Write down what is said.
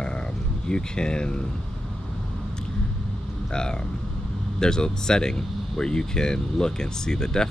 You can, there's a setting where you can look and see the def